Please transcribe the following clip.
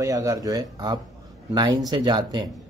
अगर जो है आप 9 से जाते हैं।